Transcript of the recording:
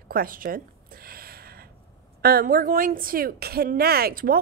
Question. We're going to connect what